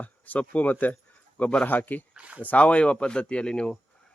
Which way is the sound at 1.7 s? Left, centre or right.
Left.